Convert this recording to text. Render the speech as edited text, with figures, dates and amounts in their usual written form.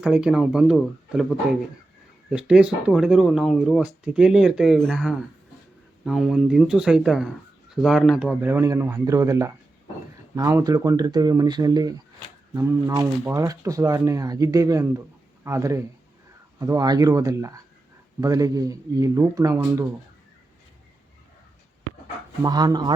ಸ್ಥಳಕ್ಕೆ ನಾವು ಬಂದು ತಲುಪುತ್ತೇವೆ. ಎಷ್ಟೇ ಸುತ್ತು ಹೊಡೆದರೂ ನಾವು ಇರುವ ಸ್ಥಿತಿಯಲ್ಲೇ ಇರ್ತೇವೆ ವಿನಃ ನಾವು ಒಂದಿಂಚು ಸಹಿತ ಸುಧಾರಣೆ ಅಥವಾ ಬೆಳವಣಿಗೆಯನ್ನು ಹೊಂದಿರುವುದಿಲ್ಲ. ನಾವು ತಿಳ್ಕೊಂಡಿರ್ತೇವೆ ಮನುಷ್ಯನಲ್ಲಿ ನಾವು ಬಹಳಷ್ಟು ಸುಧಾರಣೆ ಆಗಿದ್ದೇವೆ ಎಂದು, ಆದರೆ ಅದು ಆಗಿರುವುದಿಲ್ಲ. ಬದಲಿಗೆ ಈ ಲೂಪ್ನ ಒಂದು ಮಹಾನ್.